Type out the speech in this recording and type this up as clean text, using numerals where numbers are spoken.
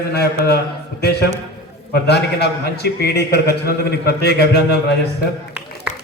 నా యొక్క ఉద్దేశం. మరి దానికి నాకు మంచి పీడీ ఇక్కడికి వచ్చినందుకు నీకు ప్రత్యేక అభినందనలు రాజేష్ సార్.